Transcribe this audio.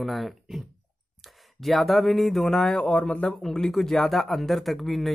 है, ज़्यादा भी नहीं धोना है और मतलब उंगली को ज़्यादा अंदर तक भी नहीं।